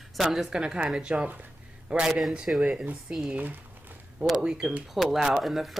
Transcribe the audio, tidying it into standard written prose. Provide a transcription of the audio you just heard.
So I'm just going to kind of jump right into it and see what we can pull out. And the